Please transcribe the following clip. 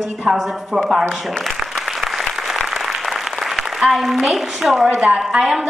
20,000 for power show. I made sure that I am the